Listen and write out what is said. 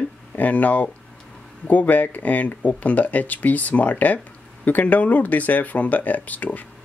And now go back and open the HP Smart app. You can download this app from the App Store.